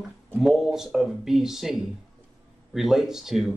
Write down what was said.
Moles of BC relates to